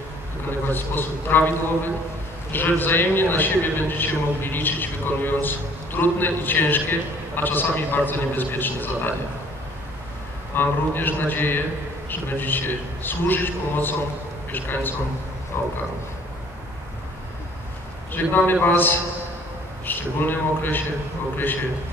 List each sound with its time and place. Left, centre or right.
0.5 s a man's voice: left
2.5 s a man's voice: left
10.5 s a man's voice: left
18.1 s a man's voice: left